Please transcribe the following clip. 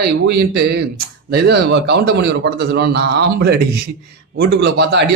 ஊயின்ட்டு இந்த இது கவுண்டமணி ஒரு படத்தை சொல்லுவாங்க, நான் ஆம்பளை அடி வீட்டுக்குள்ள பார்த்தா அடி.